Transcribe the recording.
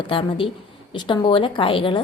കൊടുത്താൽ മതി. ഇഷ്ടംപോലെ കായ്കൾ.